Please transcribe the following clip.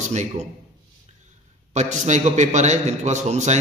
मई को, 25 मई को पेपर है। जिनके पास होम साइंस।